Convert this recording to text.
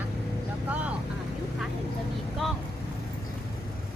แล้วก็ที่ลูกค้าเห็นจะมีกล้อง